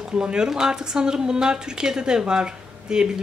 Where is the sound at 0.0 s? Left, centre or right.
Centre.